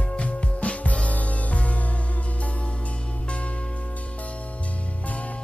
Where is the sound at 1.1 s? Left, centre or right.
Left.